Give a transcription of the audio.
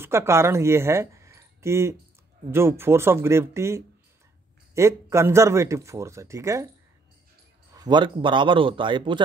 उसका कारण ये है कि जो force of gravity एक कंजर्वेटिव फोर्स है, ठीक है, वर्क बराबर होता है। ये पूछा।